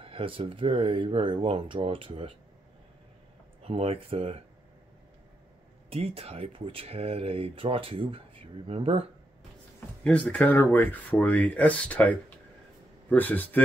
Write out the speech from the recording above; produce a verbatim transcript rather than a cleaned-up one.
Has a very, very long draw to it. Unlike the D-type, which had a draw tube, if you remember. Here's the counterweight for the S-type versus this.